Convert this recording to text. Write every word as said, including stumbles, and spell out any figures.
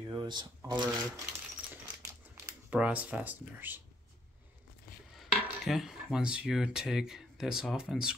Use our brass fasteners. Okay, once you take this off and